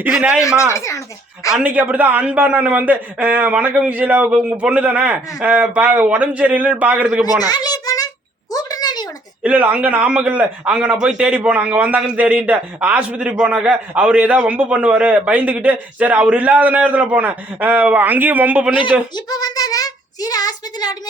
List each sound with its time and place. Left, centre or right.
0.1 s speech: centre
0.7 s speech: left
1.5 s a man's voice: right
7.3 s a child's voice: left
8.5 s a sound: left
9.4 s a man's voice: centre
19.1 s speech: left